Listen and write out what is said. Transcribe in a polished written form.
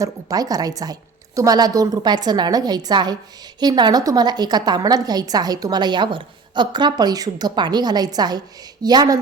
उपाय करायचा आहे. तुम्हाला 2 रुपयाचं नाणं घ्यायचं आहे. हे नाणं तुम्हाला एका तामणात घ्यायचं आहे. तुम्हाला यावर 11 पळी शुद्ध पाणी घालायचं आहे. यानंतर.